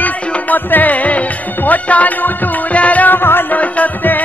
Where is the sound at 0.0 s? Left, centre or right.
Left.